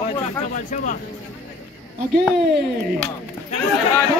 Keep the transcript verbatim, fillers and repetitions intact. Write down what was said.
Again.